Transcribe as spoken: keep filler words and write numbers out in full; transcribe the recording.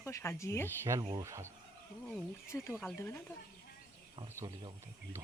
সাজিয়ে। বিশাল বড় সাজা। ও উঠছে তো, কাল দেবে না তো। আমরা চলে যাবো তো এখন।